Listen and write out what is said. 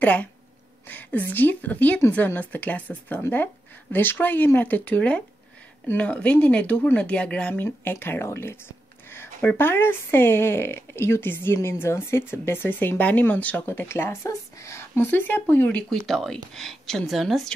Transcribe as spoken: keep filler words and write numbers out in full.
Tre. Zgjidh dhjetë nxënës të klasës tënde dhe shkruaj emrat e tyre në vendin e duhur në diagramin e Karolit. Përpara se ju t'i zgjidhni nxënësit, besoj se i mbani mend shokët e klasës, mësuesja po ju rikujtoj që nxënës që